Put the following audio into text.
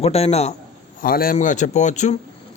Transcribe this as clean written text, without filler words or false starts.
ఒకటైన ఆలయంగా చెప్పవచ్చు.